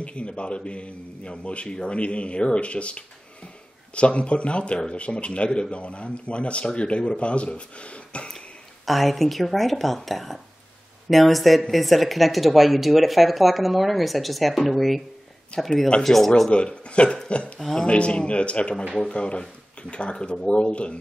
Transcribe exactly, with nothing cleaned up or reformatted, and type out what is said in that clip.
Thinking about it being, you know, mushy or anything here. It's just something putting out there. There's so much negative going on. Why not start your day with a positive? I think you're right about that. Now, is that is that connected to why you do it at five o'clock in the morning, or is that just happen to be happen to be the I feel real logistics? good. Amazing. Oh, It's after my workout, I can conquer the world and.